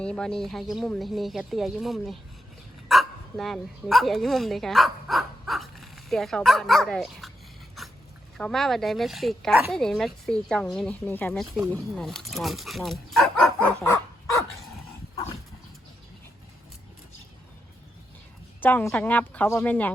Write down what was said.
นี่บอนี่ค่ะอยู่มุมนี่นี่ค่ะเตียอยู่มุมนี่ นั่นนี่เตียอยู่มุมนี่ค่ะ เตียเข้าบ้านบ่ได้ เขามาบันไดเมสซี่กัดได้นี่เมสซี่จ้องอยู่นี่นี่ค่ะเมสซี่นั่นนั่นนั่น นี่ค่ะ จ้องทางงับเขาบ่แม่นหยัง